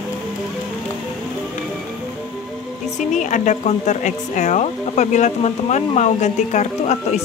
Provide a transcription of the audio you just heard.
Di sini ada counter XL. Apabila teman-teman mau ganti kartu atau isi